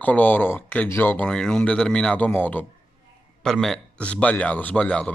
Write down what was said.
Coloro che giocano in un determinato modo. Per me sbagliato, sbagliato.